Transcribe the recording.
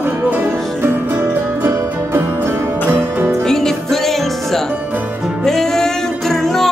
Longe. Indiferença entre nós.